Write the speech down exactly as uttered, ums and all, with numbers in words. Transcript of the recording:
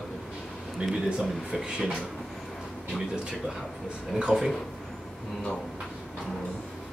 Maybe there's some infection. Maybe just check the heart first. Any coughing? No. No.